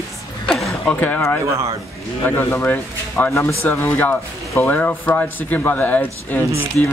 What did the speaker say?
Okay, all right. It went hard. That goes number 8. All right, number 7, we got Bolero Fried Chicken by the Edge in Stephen.